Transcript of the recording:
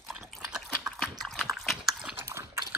(no speech)